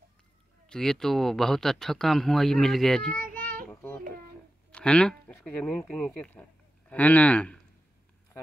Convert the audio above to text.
तो ये तो बहुत अच्छा काम हुआ, ये मिल गया जी। बहुत अच्छा है ना, इसके जमीन के नीचे था, है ना।